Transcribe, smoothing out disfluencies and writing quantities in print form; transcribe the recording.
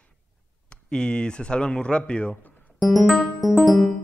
Y se salvan muy rápido.